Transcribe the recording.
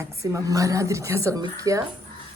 Maximum വരാതിരിക്കാൻ ശ്രമിക്കുക.